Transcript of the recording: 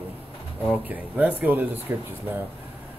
Okay, let's go to the scriptures now.